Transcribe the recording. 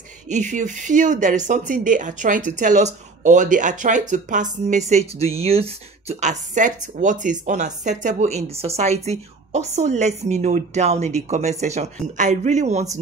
If you feel there is something they are trying to tell us, or they are trying to pass message to the youth to accept what is unacceptable in the society, also let me know down in the comment section. I really want to